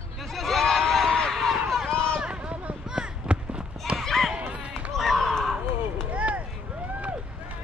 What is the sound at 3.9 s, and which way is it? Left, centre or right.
Basketball bounce, right.